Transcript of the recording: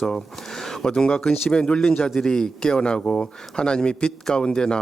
어둠과 근심에 눌린 자들이 깨어나고 하나님의 빛 가운데.